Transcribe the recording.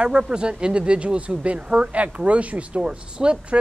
I represent individuals who've been hurt at grocery stores, slip, trip,